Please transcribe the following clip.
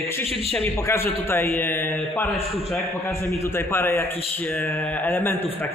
Krzysiu dzisiaj mi pokaże tutaj parę sztuczek, pokaże mi tutaj parę jakichś elementów takich.